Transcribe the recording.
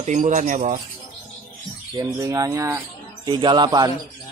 Timburan ya bos. Gemblingannya 38.